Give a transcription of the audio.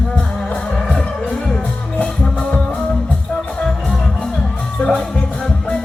มีแค่มองสองตา สวยไม่ธรรม